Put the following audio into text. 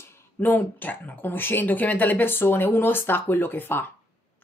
Non, cioè, non conoscendo chiaramente le persone, uno sta a quello che fa.